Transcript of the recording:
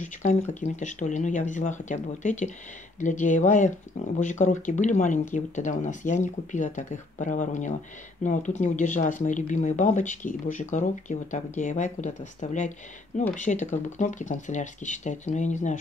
Жучками какими-то, что ли. Ну, я взяла хотя бы вот эти для DIY. Божьи коровки были маленькие вот тогда у нас. Я не купила, так их проворонила. Но тут не удержалась. Мои любимые бабочки и божьи коровки вот так в DIY куда-то вставлять. Ну, вообще это как бы кнопки канцелярские считаются. Но я не знаю,